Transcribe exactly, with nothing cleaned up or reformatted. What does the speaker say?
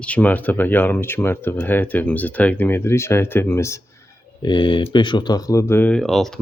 iki mərtəbə, yarım iki mərtəbə həyət evimizi təqdim edirik. Həyət evimiz beş otaqlıdır, altı.